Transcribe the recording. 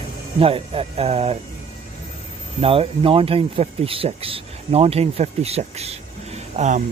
No, 1956. 1956.